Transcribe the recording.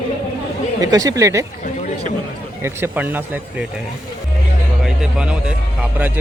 हे कशी प्लेट आहे? 150ला एक प्लेट आहे. हे बघा, इथे बनवत आहेत खापराचे.